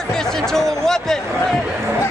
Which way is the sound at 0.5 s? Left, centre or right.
Centre.